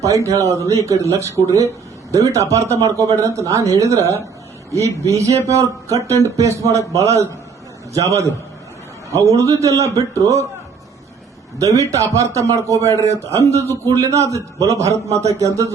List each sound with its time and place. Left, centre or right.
0.0 s a man's voice: right
11.6 s a man's voice: right